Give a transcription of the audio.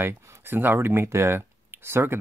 Since I already made the circuit.